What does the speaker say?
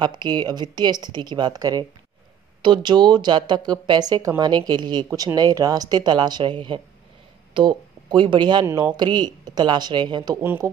आपकी वित्तीय स्थिति की बात करें तो जो जातक पैसे कमाने के लिए कुछ नए रास्ते तलाश रहे हैं, तो कोई बढ़िया नौकरी तलाश रहे हैं, तो उनको।